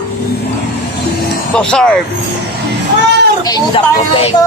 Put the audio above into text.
To serve. In the protect.